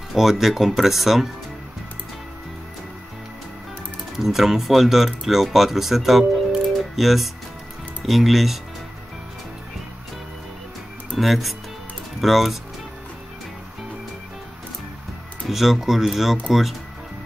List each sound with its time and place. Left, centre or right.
0.1 s speech: centre
4.2 s speech: centre
6.8 s music: centre
8.0 s speech: centre
11.1 s speech: centre
15.4 s speech: centre